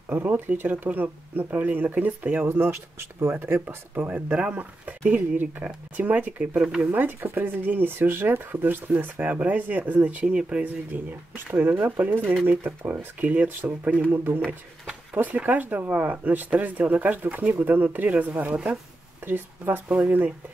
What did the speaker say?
Род литературного направления. Наконец-то я узнала, что бывает эпос, бывает драма и лирика. Тематика и проблематика произведения, сюжет, художественное своеобразие, значение произведения. Ну что, иногда полезно иметь такой скелет, чтобы по нему думать. После каждого, значит, раздела на каждую книгу дано 3 разворота, 3, 2,5.